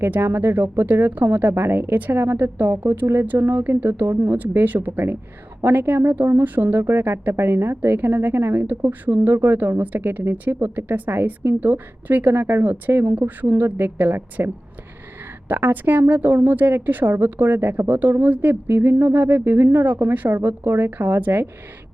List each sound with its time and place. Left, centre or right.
0.2 s speech: right
8.6 s speech: right